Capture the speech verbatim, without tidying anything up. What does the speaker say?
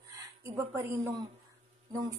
Iba pa rin nung, nung.